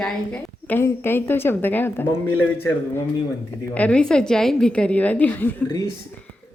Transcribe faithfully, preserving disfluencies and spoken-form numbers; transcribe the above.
आई काय काय काय तो शब्द काय होता? मम्मीला विचारतो, मम्मी म्हणते ती. रिसाची आई भिकारी राहते. रीस.